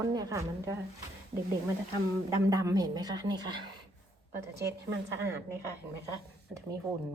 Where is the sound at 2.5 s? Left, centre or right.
Centre.